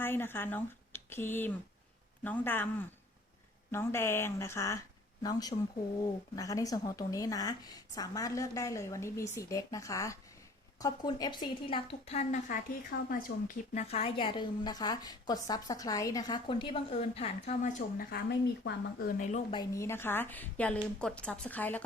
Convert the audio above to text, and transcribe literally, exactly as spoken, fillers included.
นะคะ น้องครีม น้องดำ น้องแดงนะคะ น้องชมพูนะคะ ในส่วนของตรงนี้นะ สามารถเลือกได้เลยวันนี้มีสี่ deck นะคะ ขอบคุณ FC ที่รักทุกท่านนะคะ ที่เข้ามาชมคลิปนะคะ อย่าลืมนะคะ กด Subscribe นะคะ คนที่บังเอิญผ่านเข้ามาชมนะคะ ไม่มีความบังเอิญในโลกใบนี้นะคะ อย่าลืมกด Subscribe แล้วก็